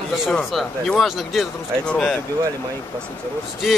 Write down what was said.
И все. Неважно, где этот русский народ. Убивали моих, по сути, родственников.